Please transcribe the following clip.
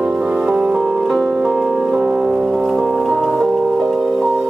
(no speech)